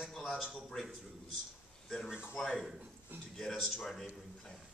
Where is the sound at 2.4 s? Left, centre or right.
Centre.